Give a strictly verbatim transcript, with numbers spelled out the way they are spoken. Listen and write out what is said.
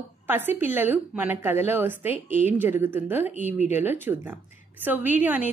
పసిపిల్లలు మన కథలో వస్తే ఏం జరుగుతుందో ఈ వీడియోలో చూద్దాం. సో వీడియో అనేది.